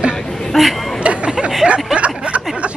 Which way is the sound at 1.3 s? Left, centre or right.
Right.